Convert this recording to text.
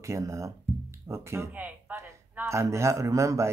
Okay, now. Okay. And remember,